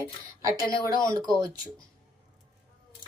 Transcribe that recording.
అట్లనే కూడా వండుకోవచ్చు.